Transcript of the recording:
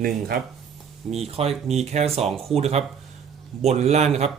1 ครับ มีแค่ 2 คู่นะครับ บนล่างนะครับ